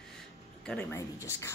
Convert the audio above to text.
Got to maybe just cut.